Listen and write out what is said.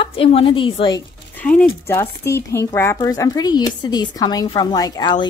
In one of these like kind of dusty pink wrappers. I'm pretty used to these coming from like Ali.